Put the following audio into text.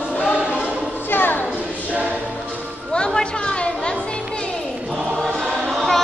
One more time, that same thing.